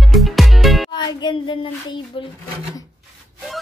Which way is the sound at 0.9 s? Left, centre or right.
Centre.